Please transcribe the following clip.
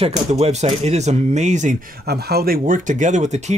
Check out the website. It is amazing how they work together with the teachers.